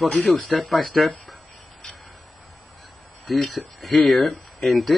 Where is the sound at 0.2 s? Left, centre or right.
Centre.